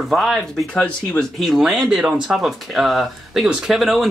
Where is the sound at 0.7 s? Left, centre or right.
Centre.